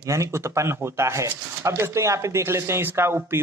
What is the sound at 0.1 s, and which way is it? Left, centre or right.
Speech, right.